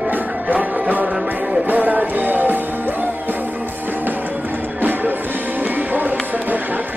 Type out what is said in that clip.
Doktor mi poradil. Do